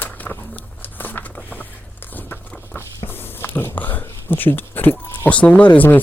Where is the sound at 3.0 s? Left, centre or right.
Left.